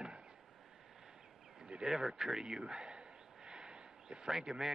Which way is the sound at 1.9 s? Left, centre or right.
Centre.